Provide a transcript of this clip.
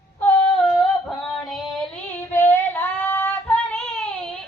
હો ભણેલી 2 લાખની.